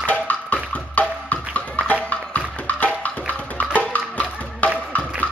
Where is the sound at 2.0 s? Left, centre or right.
Left.